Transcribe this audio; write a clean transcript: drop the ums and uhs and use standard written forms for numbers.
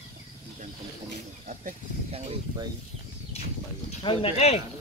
ចាំងធំធំ អត់ទេចាំងលេខ3 ហើយណាគេ?